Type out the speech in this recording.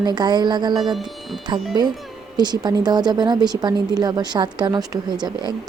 গায়ে লাগা লাগা থাকবে, বেশি পানি দেওয়া যাবে না, বেশি পানি দিলে আবার স্বাদটা নষ্ট হয়ে যাবে। একদম।